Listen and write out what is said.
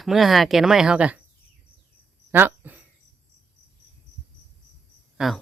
เมื่อหาแกงหน่อไม้เฮากะเนาะ อ้าว